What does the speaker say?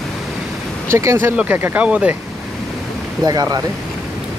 Chéquense lo que acabo de agarrar, ¿eh?